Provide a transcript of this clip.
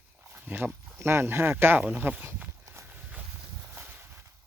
นี่ครับน่าน59นะครับ